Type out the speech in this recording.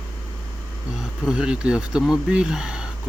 Прогрітий автомобіль.